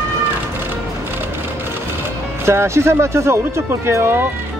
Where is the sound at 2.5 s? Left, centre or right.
Right.